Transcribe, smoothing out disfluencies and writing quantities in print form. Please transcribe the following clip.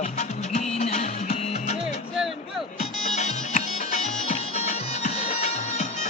6, 7, go!